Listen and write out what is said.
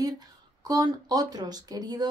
Con otros, queridos.